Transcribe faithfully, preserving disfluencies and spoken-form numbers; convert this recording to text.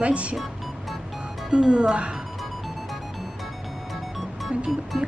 来起了，呃，看这个没有。